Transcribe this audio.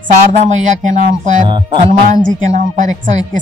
शारदा मैया के नाम पर, हनुमान जी के नाम पर 121।